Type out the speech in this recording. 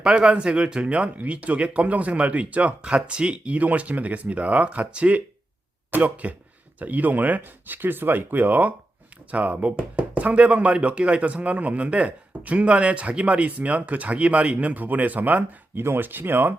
빨간색을 들면 위쪽에 검정색 말도 있죠. 같이 이동을 시키면 되겠습니다. 같이 이렇게 자, 이동을 시킬 수가 있고요. 자, 뭐 상대방 말이 몇 개가 있던 상관은 없는데 중간에 자기 말이 있으면 그 자기 말이 있는 부분에서만 이동을 시키면.